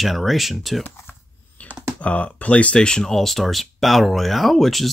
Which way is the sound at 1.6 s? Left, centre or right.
Left.